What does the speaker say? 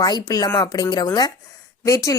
வாய்ப்பு இல்லாமா அப்படிங்கிறவங்க வெற்றிலை.